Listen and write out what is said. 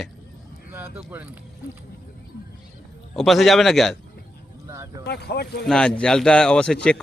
ওপাশে যাবে নাকি আর? না, জালটা অবশ্যই চেক।